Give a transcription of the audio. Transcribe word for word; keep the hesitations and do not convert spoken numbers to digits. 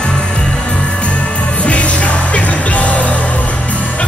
Vriendschap is een droom.